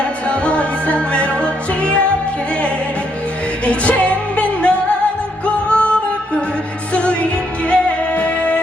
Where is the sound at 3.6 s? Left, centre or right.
Left.